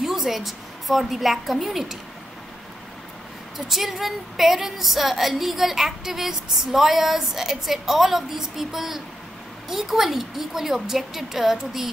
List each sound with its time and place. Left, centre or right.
0.0 s a woman's voice: centre
3.5 s a woman's voice: centre